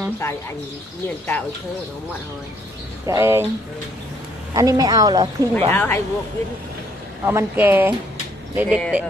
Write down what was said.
តែអញមានការឲ្យធ្វើនៅមាត់ហើយ จะเอง อันนี้ไม่เอาเหรอทิ้งเหรอ ไม่เอาให้วัวกิน อ๋อมันแก่เด็กๆ